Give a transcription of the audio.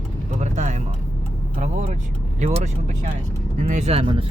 Повертаємо праворуч, ліворуч, вибачаюсь, не наїжджаємо на.